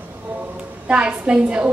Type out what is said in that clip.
That explains it all.